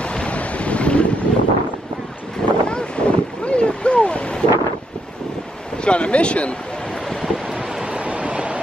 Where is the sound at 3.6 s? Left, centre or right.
Left.